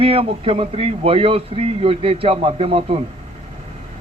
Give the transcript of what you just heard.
मुख्यमंत्री वयोश्री योजनेच्या माध्यमातून.